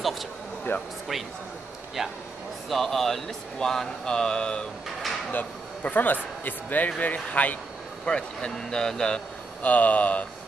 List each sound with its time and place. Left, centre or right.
0.7 s speech: left
2.0 s speech: centre
2.7 s speech: centre
5.3 s speech: left
8.0 s speech: centre
9.6 s speech: left